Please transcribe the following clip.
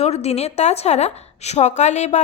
দিনে। তাছাড়া সকালে বা।